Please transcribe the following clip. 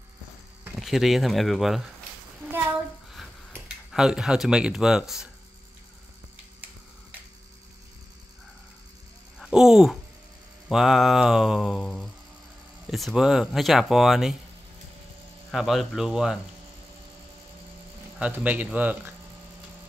Kiri ធ្វើ everyone. No. How to make it works? Ooh, wow, it's work. ហើយចាពណ៌នេះ How about the blue one? How to make it work?